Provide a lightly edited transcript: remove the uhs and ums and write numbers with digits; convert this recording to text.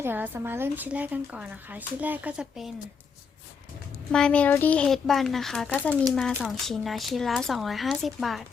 เดี๋ยวเราจะมาเริ่มชิ้นแรกกันก่อนนะคะ ชิ้นแรกก็จะเป็น My Melody Head Bun นะคะ ก็จะมีมา 2 ชิ้นนะ ชิ้นละ 250 บาท